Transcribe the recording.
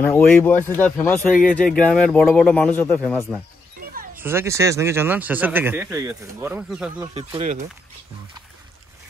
মানে ওই বয়সে যা ফেমাস হয়ে গিয়েছে, এই গ্রামের বড় বড় মানুষ অত ফেমাস না। শসা কি শেষ নাকি চন্দন? শেষের দিকে শেষ হয়ে গেছে, গরমে শসা ছিল, শীত পড়ে গেছে।